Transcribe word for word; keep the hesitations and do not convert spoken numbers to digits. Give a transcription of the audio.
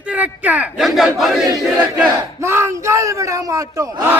திறக்க எங்கள் பகுதியில் திறக்க நாங்கள் விட மாட்டோம்.